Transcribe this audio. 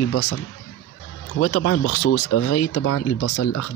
البصل. وطبعا بخصوص الري، طبعا البصل الأخضر.